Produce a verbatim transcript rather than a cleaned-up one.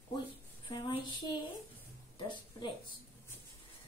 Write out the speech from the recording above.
Ui, fem així, després.